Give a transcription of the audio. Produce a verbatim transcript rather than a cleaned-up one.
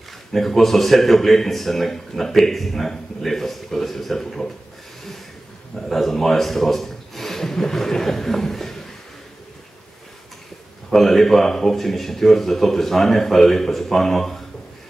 Nekako so vse te obletnice na pet, ne, letos, tako da se vse poklopi. Razen moje starosti. Hvala lepa občini Šentjur za to priznanje, hvala lepa županu.